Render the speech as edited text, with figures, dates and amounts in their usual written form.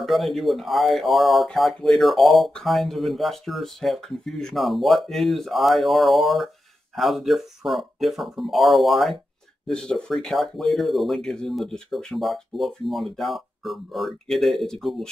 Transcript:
Going to do an IRR calculator. All kinds of investors have confusion on what is IRR, how's it different from ROI. This is a free calculator. The link is in the description box below if you want to download or get it. It's a Google